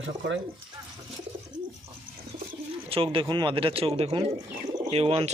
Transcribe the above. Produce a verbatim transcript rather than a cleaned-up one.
করে। চোখ দেখুন, মাদিটার চোখ দেখুন, এ ওয়ান।